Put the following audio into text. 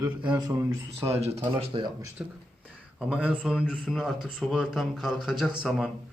En sonuncusu sadece talaşla yapmıştık. Ama en sonuncusunu artık sobalar tam kalkacak zaman.